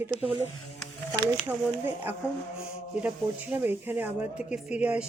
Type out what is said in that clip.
এটা তো হলো কালের সম্বন্ধে। এখন যেটা পড়ছিলাম, এখানে আবার থেকে ফিরে আসি।